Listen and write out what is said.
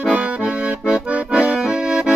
(no speech)